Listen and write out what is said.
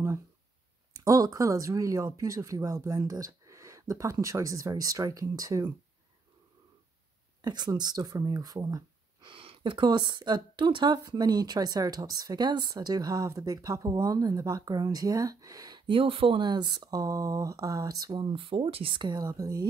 All the colours really are beautifully well blended. The pattern choice is very striking too. Excellent stuff from Eofauna. Of course, I don't have many Triceratops figures. I do have the Big Papa one in the background here. The Eofaunas are at 1/40 scale, I believe.